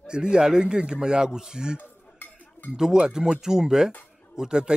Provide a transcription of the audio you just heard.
Eria yarenge engima ya Gusii, ntobwati mochumbe.